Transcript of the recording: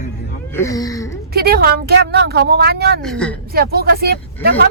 ที่ได้หอมแก้มน้องเขาเมื่อวานย้อนเสี่ยปุ๊กระซิบแต่ความ